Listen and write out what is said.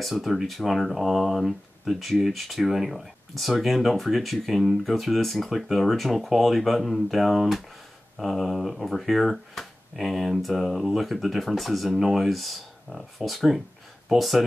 ISO 3200 on the GH2 anyway. So again, don't forget you can go through this and click the original quality button down over here and look at the differences in noise full screen. Both settings.